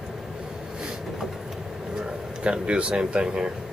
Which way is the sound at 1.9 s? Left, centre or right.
Right.